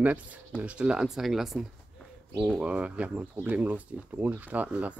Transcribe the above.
Maps eine Stelle anzeigen lassen, wo ja, man problemlos die Drohne starten lassen.